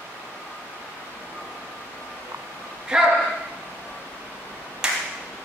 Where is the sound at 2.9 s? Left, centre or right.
Centre.